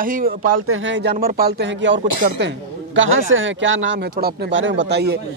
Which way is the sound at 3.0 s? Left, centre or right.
Right.